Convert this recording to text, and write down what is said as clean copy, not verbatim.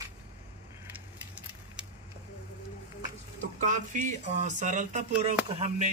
तो काफ़ी सरलतापूर्वक हमने।